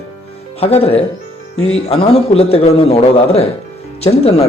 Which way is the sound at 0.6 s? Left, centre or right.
Left.